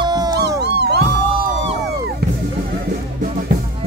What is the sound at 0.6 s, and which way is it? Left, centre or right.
Music, right.